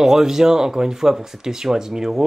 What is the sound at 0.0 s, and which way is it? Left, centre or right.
Speech, centre.